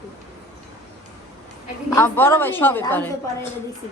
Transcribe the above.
আমার বড় ভাই সবই পারে। পারে। দিছি।